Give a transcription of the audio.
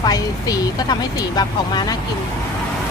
ไฟสีก็ทำให้สีแบบออกมาน่ากิน